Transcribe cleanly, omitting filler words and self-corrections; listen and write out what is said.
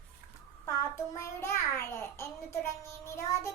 പാത്തുമ്മയുടെ ആട് എന്ന് തുടങ്ങി നിരവധി.